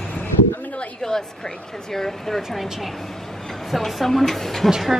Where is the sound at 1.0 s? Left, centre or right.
Centre.